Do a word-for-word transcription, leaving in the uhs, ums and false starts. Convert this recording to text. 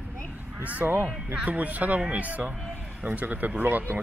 있어. 유튜브 찾아보면 있어. 영재 그때 놀러 갔던 거.